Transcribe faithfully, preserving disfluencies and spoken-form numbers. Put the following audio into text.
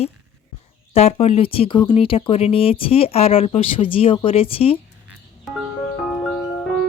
তারপর লুচি ঘুগনিটা করে নিয়েছি আর অল্প সুজিও করেছি।